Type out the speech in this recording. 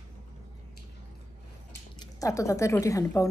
तातो तातो रोटी खानु पाउनु।